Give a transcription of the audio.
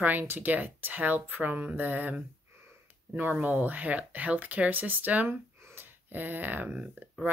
Trying to get help from the normal healthcare system.